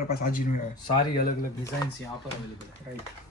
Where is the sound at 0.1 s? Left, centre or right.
Left.